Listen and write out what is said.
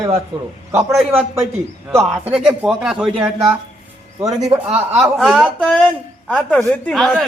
વાત છોડો, કપડાની વાત પતી તો આશરે કેમ કોકરા સોઈ જાય એટલા તોરે દીકરો આ હું આ તો રેતી. આ તો.